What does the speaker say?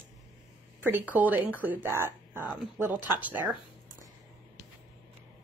Pretty cool to include that little touch there.